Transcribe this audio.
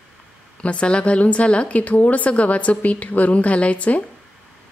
मसाला घालून झाला की थोडंसं गव्हाचं पीठ वरून घालायचं आहे.